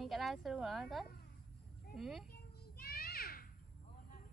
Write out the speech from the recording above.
ក្តៅស្រួលអត់កូនហឹម?